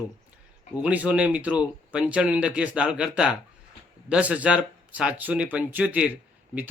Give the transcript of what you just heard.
1900 ને મિત્રો 95ની અંદર કેસ દાખલ કરતા 10,775. મિત્રો.